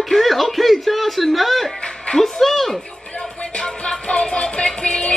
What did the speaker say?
Okay, Josh and Nut. What's up?